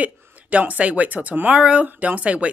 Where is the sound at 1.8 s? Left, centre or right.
Right.